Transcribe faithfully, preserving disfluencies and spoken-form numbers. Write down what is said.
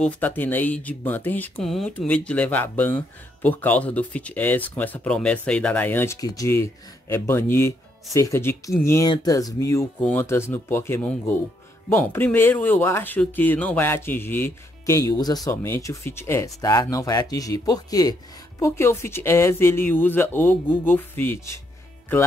Povo tá tendo aí de ban. Tem gente com muito medo de levar ban por causa do FitS, com essa promessa aí da Niantic de é, banir cerca de quinhentas mil contas no Pokémon GO. Bom, primeiro eu acho que não vai atingir quem usa somente o FitS, tá? Não vai atingir. Por quê? Porque o FitS ele usa o Google Fit.